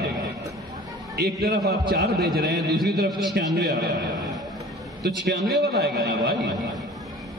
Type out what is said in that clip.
एक तरफ आप 4 भेज रहे हैं, दूसरी तरफ 96 आ रहा है, तो 96 वाला आएगा ना भाई।